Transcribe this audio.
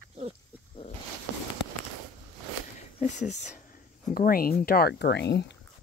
This is green, dark green.